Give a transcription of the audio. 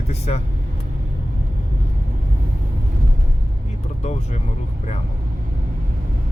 І продовжуємо рух прямо.